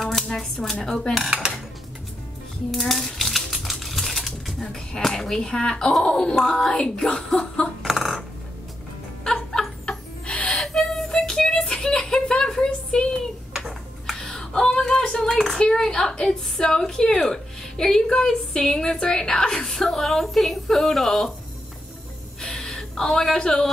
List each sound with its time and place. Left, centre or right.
0.0 s shuffling cards: centre
0.8 s speech: centre
1.4 s dishes: centre
2.7 s typewriter: centre
5.5 s speech: centre
7.2 s chuckle: centre
7.8 s a sound: centre
9.2 s music: centre
10.6 s a sound: centre
22.4 s gasp: centre